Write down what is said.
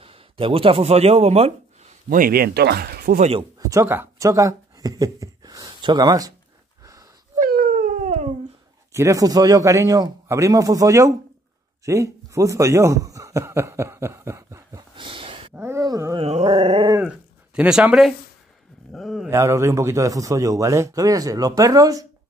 ¿Te gusta Food for You, bombón? Muy bien, toma. Food for You. Choca, choca. Choca más. ¿Quieres Food for You, cariño? ¿Abrimos Food for You? ¿Sí? Food for You. ¿Tienes hambre? Ahora os doy un poquito de Food for You, ¿vale? ¿Qué viene a ser? ¿Los perros?